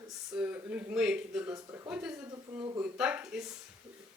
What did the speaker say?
З людьми, які до нас приходять за допомогою, так і з